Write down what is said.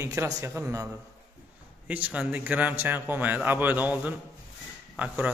Kraska qilinadi. Hech qanday gram chang qolmaydi. Oboydan oldin akkurat.